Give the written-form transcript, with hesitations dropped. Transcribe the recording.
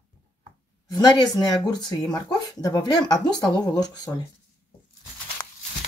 В нарезанные огурцы и морковь добавляем 1 столовую ложку соли.